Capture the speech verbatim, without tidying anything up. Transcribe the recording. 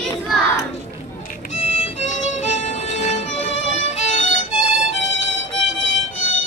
З вами.